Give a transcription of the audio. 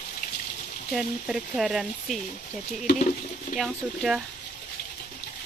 Dan bergaransi. Jadi ini yang sudah.